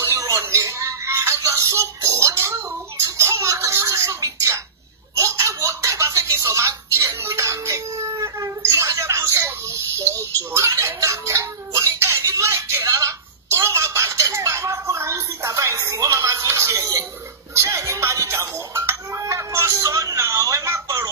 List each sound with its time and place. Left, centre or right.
0.0 s music: right
2.0 s a sound: right
17.6 s music: right